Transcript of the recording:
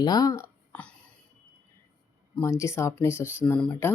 మంచి సాఫ్ట్నెస్ వస్తుందన్నమాట.